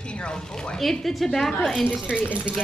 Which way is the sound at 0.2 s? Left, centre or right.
Left.